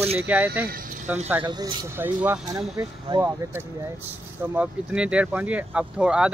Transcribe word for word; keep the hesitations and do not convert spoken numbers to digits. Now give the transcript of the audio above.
लेके आए थे तो हम साइकिल पे, तो सही हुआ है ना मुकेश, वो आगे तक ही आए। तो हम अब इतनी देर पहुँच गए, अब थोड़ा आधा।